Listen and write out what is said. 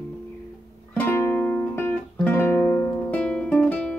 (no speech)